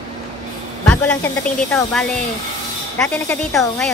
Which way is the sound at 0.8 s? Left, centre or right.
Centre.